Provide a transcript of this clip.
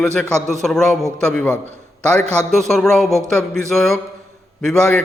চলেছে খাদ্য সরবরাহ ভোক্তা বিভাগ। তাই খাদ্য সরবরাহ ভোক্তা বিষয়ক বিভাগ।